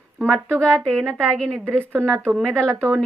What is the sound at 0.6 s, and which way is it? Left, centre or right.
Speech, centre.